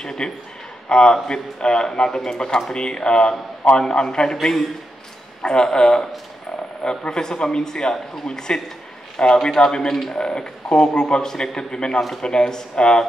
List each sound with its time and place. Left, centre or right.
0.2 s speech: centre
4.4 s a man's voice: centre
5.4 s a man's voice: centre